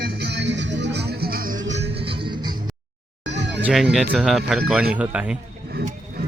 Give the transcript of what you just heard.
झेंड्याचं फडकवाणी होत आहे.